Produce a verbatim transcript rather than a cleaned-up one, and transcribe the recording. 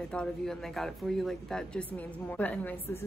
They thought of you and they got it for you, like that just means more. But anyways, this is